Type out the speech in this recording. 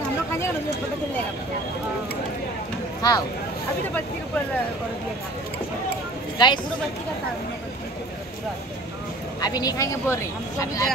हम लोग खाएंगे ना, पता चल जाएगा। खाओ। अभी तो बस्ती के ऊपर और दिया था। गाइस, पूरा बस्ती का था, पूरा। अभी नहीं खाएंगे बोल रही। अभी।